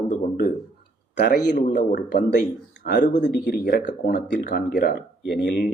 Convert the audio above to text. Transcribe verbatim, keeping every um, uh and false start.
கொண்டு தரையில் உள்ள ஒரு பந்தை அறுபது டிகிரி இறக்க கோணத்தில் காண்கிறார் எனில்.